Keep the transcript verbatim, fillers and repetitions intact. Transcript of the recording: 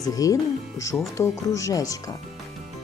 Згину жовтого кружечка.